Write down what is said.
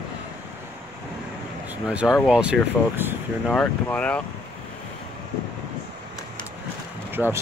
Some nice art walls here, folks. If you're in art, come on out. Drop